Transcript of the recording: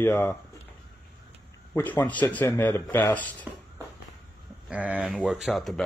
Which one sits in there the best and works out the best.